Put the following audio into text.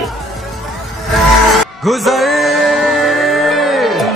गुजर।